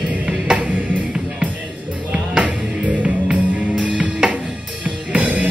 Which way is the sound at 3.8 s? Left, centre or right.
Right.